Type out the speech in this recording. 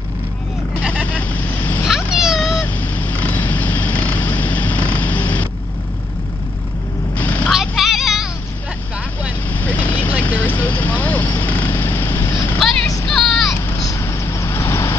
Come here. I pet him. That fat one freaking eat like there was no tomorrow. Butterscotch.